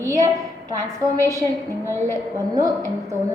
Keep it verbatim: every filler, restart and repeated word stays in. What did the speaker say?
വലിയ ട്രാൻസ്ഫോർമേഷൻ നിങ്ങളിൽ വന്നു എന്ന് തോന്നുന്നു.